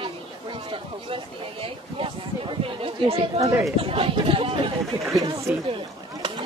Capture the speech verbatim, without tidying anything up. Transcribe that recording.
Where is he? Oh, there he is. I couldn't see.